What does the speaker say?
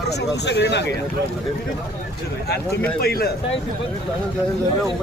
सोडून सगळे मागे या. आणि तुम्ही पहिलं.